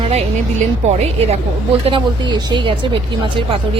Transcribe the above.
এনে দিলেন পরে। এ দেখো, বলতে না বলতেই এসেই গেছে ভেটকি মাছের পাতুরি।